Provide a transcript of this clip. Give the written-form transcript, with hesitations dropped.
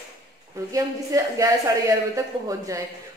क्योंकि हम जिसे 11 11:30 बजे तक पहुंच जाएं।